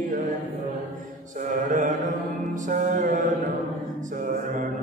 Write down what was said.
சரணம் சரணம் சரணம்.